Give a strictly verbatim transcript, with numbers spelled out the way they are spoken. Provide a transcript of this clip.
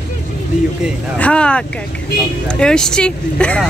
فيو كاين. هاكاك ايوا شتي.